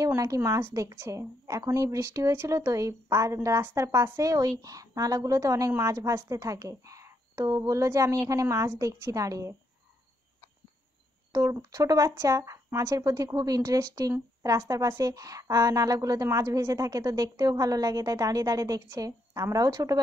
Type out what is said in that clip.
ও নাকি মাছ দেখছে। এখন এই বৃষ্টি হয়েছিল তো এই রাস্তার পাশে ওই নালাগুলোতে অনেক মাছ ভাসতে থাকে। তো বললো যে আমি এখানে মাছ দেখছি দাঁড়িয়ে। তোর ছোটো বাচ্চা মাছের প্রতি খুব ইন্টারেস্টিং, রাস্তার পাশে নালাগুলোতে মাছ ভেসে থাকে তো দেখতেও ভালো লাগে, তাই দাঁড়িয়ে দাঁড়িয়ে দেখছে। আমরাও ছোটোবেলায়।